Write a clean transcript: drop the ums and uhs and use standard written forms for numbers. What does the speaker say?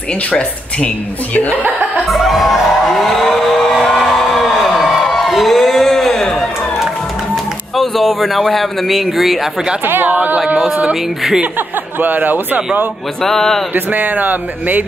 Interesting, you know? Yeah. Show's over, now we're having the meet and greet. I forgot to vlog like most of the meet and greet, but what's up, bro? What's up? This man made